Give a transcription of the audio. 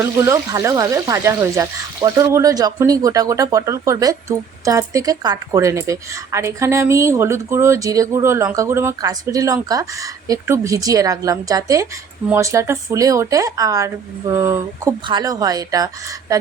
পটলগুলো ভালোভাবে ভাজা হয়ে যাক। পটলগুলো যখনই গোটা গোটা পটল করবে তার থেকে কাট করে নেবে। আর এখানে আমি হলুদ গুঁড়ো, জিরে গুঁড়ো, লঙ্কা গুঁড়ো এবং কাশ্মীরি লঙ্কা একটু ভিজিয়ে রাখলাম, যাতে মশলাটা ফুলে ওঠে আর খুব ভালো হয় এটা। তার।